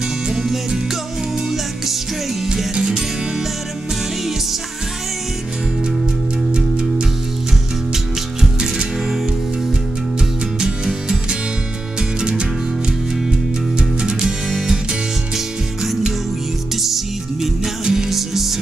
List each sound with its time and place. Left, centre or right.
0.3 s music: centre
6.5 s music: right
8.4 s music: centre
10.6 s music: centre
13.7 s music: centre
15.3 s music: centre